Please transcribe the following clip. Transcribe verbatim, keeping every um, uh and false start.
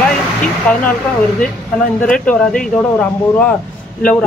தொள்ளாயிரத்தி பதினாலு ரூபா வருது. ஆனால் இந்த ரேட்டு வராது. இதோட ஒரு ஐம்பது ரூபா இல்லை ஒரு.